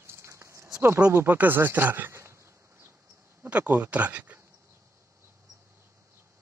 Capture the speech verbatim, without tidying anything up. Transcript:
Попробую показать трапик. Вот такой вот трапик.